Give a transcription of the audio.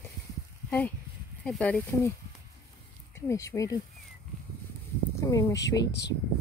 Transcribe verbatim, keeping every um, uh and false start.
Hey, hey buddy, come here. Come here, sweetie. Come here, my sweets.